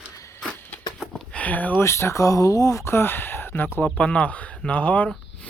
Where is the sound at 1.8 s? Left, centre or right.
Left.